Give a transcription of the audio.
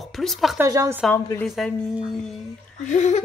Plus partager ensemble, les amis.